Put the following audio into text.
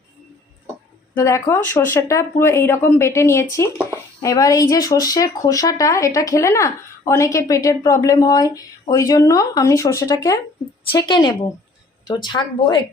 তো দেখো সর্ষেটা পুরো এইরকম বেটে নিয়েছি। এবার এই যে সর্ষের খোসাটা, এটা খেলে না অনেকে পেটের প্রবলেম হয়, ওই জন্য আমি সর্ষেটাকে ছেঁকে নেব। তো ছাঁকবো।